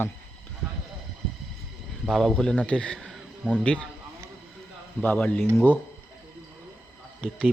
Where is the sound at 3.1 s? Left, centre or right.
Centre.